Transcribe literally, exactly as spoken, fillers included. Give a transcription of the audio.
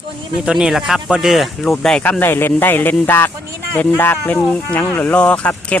มีตัวนี้แหละครับบ่ดื้อรูปได้ค้ำได้เล่นได้เล่นดากเล่นดากเล่นหยังหล่อๆครับเข้ม